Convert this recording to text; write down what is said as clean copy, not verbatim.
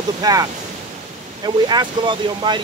The past. And we ask Allah the Almighty.